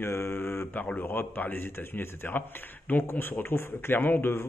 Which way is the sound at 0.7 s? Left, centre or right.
Left.